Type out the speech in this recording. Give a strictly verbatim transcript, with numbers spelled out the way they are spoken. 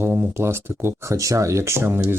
Голому пластику. Хоча, якщо ми